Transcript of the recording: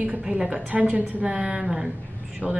You could pay like attention to them and show them.